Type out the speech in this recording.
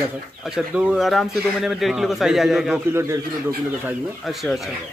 अच्छा, दो आराम से 2 महीने में 1.5 किलो का साइज आ जाएगा। 2 kilo, 1.5 kilo, 2 kilo के साइज में। अच्छा।